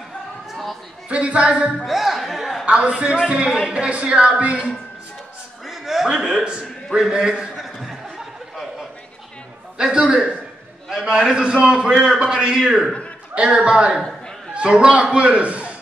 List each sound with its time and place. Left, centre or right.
1.0 s a man's voice: right
1.9 s speech: centre
2.6 s a man's voice: right
3.8 s a man's voice: centre
5.7 s a sound: centre
7.0 s a man's voice: centre
7.5 s a sound: centre
9.9 s a man's voice: right
11.3 s a man's voice: centre
13.3 s a man's voice: right